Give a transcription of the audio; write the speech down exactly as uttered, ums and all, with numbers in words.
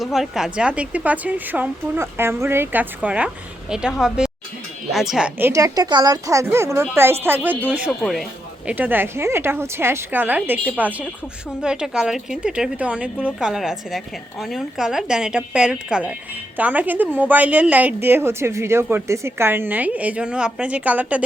Over কাজ যা দেখতে পাচ্ছেন সম্পূর্ণ এমব্রয়ডারি কাজ করা। এটা হবে, আচ্ছা, এটা একটা কালার থাকবে, এগুলোর প্রাইস থাকবে দুশো করে। এটা দেখেন, এটা হচ্ছে অ্যাশ কালার, দেখতে পাচ্ছেন খুব সুন্দর একটা কালার কিন্তু। এটার ভিতরে অনেকগুলো কালার আছে দেখেন, অনিয়ন কালার, দেন এটা প্যারট কালার। তো আমরা কিন্তু মোবাইলের লাইট দিয়ে হচ্ছে ভিডিও করতেছি, কারেন্ট নাই, এই জন্য আপনারা যে কালারটা।